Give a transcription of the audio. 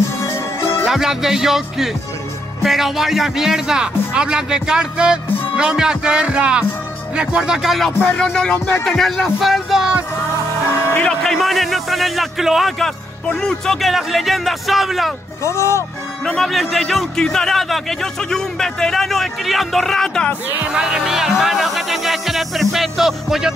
Le hablas de yonki, pero vaya mierda. Hablas de cárcel, no me aterra. Recuerda que a los perros no los meten en las celdas. Y los caimanes no están en las cloacas, por mucho que las leyendas hablan. ¿Cómo? No me hables de yonki, tarada, que yo soy un veterano criando ratas. Sí, madre mía, hermano, que te crees que eres perfecto. Pues yo